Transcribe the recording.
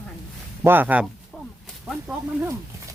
บ่ครับ ฝนตกมันหึม